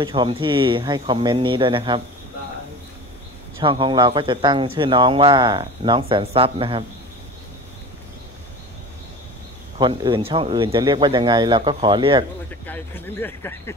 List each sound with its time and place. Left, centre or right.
0.0 s speech: centre
3.6 s speech: centre
9.8 s speech: centre
12.6 s speech: centre